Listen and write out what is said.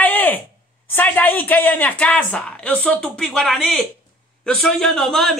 Aí! Sai daí que aí é minha casa! Eu sou Tupi-Guarani! Eu sou Yanomami!